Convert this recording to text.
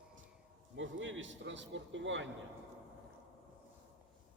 Можливість транспортування.